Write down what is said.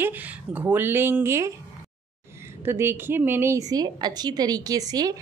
घोल लेंगे। तो देखिए मैंने इसे अच्छी तरीके से